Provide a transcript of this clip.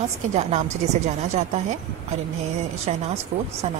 के नाम से जिसे जाना जाता है और इन्हें शहनाज को सना।